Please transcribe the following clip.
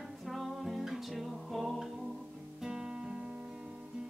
Thrown into a hole.